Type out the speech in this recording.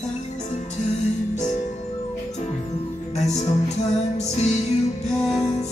Thousand times I sometimes see you pass.